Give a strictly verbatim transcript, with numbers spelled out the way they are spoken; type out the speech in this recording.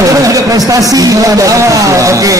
Ada prestasi di awal. Oke.